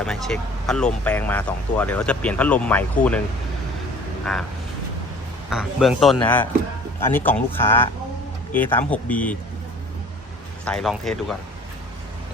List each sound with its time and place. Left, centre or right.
0.0 s speech: centre
5.5 s speech: centre
10.7 s speech: centre